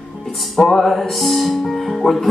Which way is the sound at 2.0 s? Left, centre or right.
Centre.